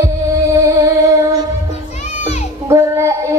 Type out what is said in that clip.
Goleki.